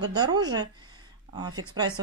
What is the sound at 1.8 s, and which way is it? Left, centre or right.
Speech, centre.